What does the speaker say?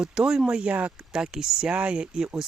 Той маяк так і сяє і.